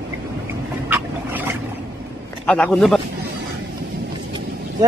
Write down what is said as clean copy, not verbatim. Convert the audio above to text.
啊，那个那把。